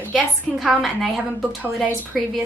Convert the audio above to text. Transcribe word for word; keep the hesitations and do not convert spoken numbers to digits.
Guests can come and they haven't booked holidays previously.